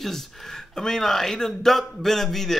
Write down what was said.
He done ducked Benavidez.